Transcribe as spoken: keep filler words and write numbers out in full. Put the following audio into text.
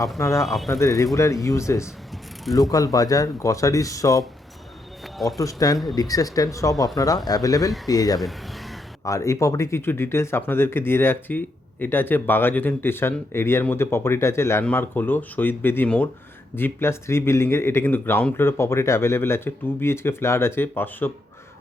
আপনারা আপনাদের regular uses, local বাজার, grocery shop, auto stand, rickshaw stand সব আপনারা অ্যাভেলেবেল পেয়ে যাবেন। আর এই প্রপার্টি কিছু ডিটেলস আপনাদেরকে দিয়ে রাখছি। এটা আছে বাঘাযতীন স্টেশন এরিয়ার মধ্যে প্রপার্টিটা আছে। ল্যান্ডমার্ক হলো শহীদ বেদি মোড়, G plus three বিল্ডিংয়ের। এটা কিন্তু গ্রাউন্ড ফ্লোরের প্রপার্টিটা অ্যাভেলেবেল আছে। Two BHK flat আছে, পাঁচশো।